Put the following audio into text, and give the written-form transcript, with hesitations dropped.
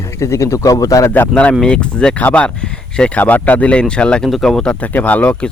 কিন্তু কবুতরের যে আপনারা মিক্স যে খাবার, সেই খাবারটা দিলে ইনশাল্লাহ কিন্তু কবুতর থেকে ভালো।